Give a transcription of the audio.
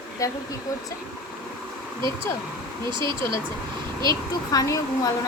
দেখো কি করছে, দেখছো? হেসেই চলেছে, একটুখানিও ঘুমালো না।